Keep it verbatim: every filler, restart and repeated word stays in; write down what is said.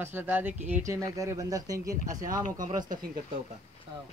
مسئلہ دادے کہ اے ٹائم کرے بندغ تینکن اسہ عام کمرہ اس تفنگ کتوکا۔